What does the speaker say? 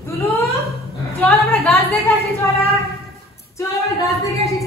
দুলু চল আমরা গাছ দেখে আসি, চল চল আমরা গাছ দেখে আসি।